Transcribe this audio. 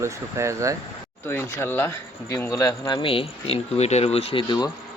শুকায় যায়। তো ইনশাল্লাহ ডিমগুলো এখন আমি ইনকিউবেটরে বসিয়ে দেবো।